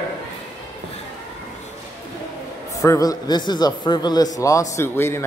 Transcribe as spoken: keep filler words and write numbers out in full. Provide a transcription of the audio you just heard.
Frivol- this is a frivolous lawsuit waiting.